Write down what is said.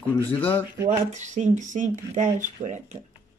Curiosidade. 4, 5, 5, 10, 40.